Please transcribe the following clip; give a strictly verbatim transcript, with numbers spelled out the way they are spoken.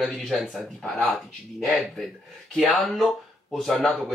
Dirigenza di Paratici, di Nedved, che hanno osannato.